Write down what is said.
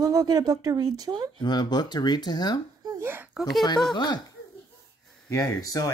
Want to go get a book to read to him? You want a book to read to him? Yeah, go get a book. Find a book. Yeah, you're so